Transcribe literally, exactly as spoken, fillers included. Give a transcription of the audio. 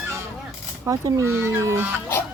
เขาจะมี